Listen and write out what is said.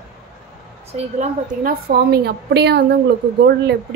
So இதெல்லாம் பார்த்தீங்கன்னா farming அப்படியே வந்து உங்களுக்கு கோல்டில் எப்படி.